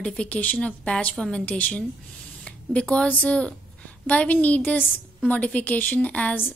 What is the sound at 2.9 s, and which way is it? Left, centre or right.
Speech, left.